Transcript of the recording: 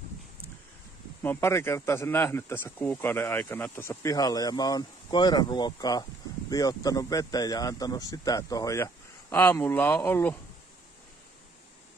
Mä oon pari kertaa sen nähnyt tässä kuukauden aikana tuossa pihalla ja mä oon koiranruokaa liottanut veteen ja antanut sitä tuohon. Ja aamulla on ollut.